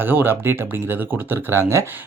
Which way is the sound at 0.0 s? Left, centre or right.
Right.